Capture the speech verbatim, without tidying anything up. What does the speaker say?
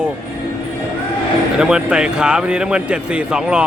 น้ำเงินเตะขาไปทีน้ำเงินเจ็ดสี่สองรอง